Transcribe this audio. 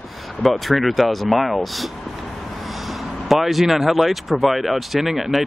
About 300,000 miles. Bi-xenon headlights provide outstanding night.